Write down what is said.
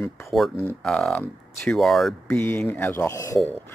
Important to our being as a whole.